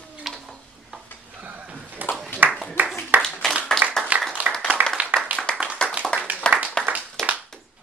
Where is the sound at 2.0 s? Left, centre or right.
Right.